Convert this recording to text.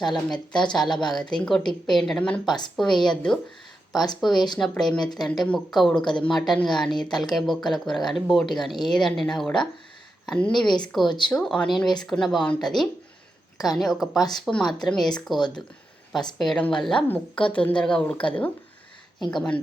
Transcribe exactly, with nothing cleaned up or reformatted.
చాలా మెత్త, చాలా బాగా అవుతుంది. ఇంకో టిప్ ఏంటంటే మనం పసుపు వేయద్దు. పసుపు వేసినప్పుడు ఏమవుతుందంటే ముక్క ఉడకదు. మటన్ కానీ, తలకాయ బొక్కల కూర కానీ, బోటి కానీ ఏది వండినా కూడా అన్నీ వేసుకోవచ్చు. ఆనియన్ వేసుకున్నా బాగుంటుంది, కానీ ఒక పసుపు మాత్రం వేసుకోవద్దు. పసుపు వేయడం వల్ల ముక్క తొందరగా ఉడకదు. ఇంకా మనం.